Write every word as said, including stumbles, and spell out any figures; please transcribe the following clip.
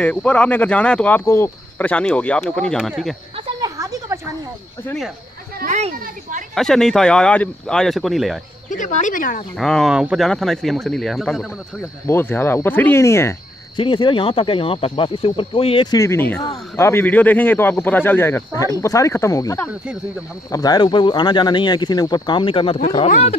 ऊपर आपने अगर जाना है तो आपको परेशानी होगी, आपने ऊपर नहीं जाना, ठीक है। असल में हाथी को परेशानी होगी। अच्छा नहीं है। नहीं। अच्छा नहीं था यार, आज आज अशर को नहीं ले आए। क्योंकि पहाड़ी पे जाना था। हाँ, ऊपर जाना था ना, इसलिए हम नहीं ले आए। हम तंग होते बहुत ज़्यादा। ऊपर सीढ़ी ही नहीं है, सीढ़ी सिर्फ यहाँ तक है, यहाँ तक बस, इससे ऊपर कोई एक सीढ़ी भी नहीं है। आप ये वीडियो देखेंगे तो आपको पता चल जाएगा, ऊपर सारी खत्म होगी। अब जाहिर ऊपर आना जाना नहीं है, किसी ने ऊपर काम नहीं करना तो फिर खराब ही।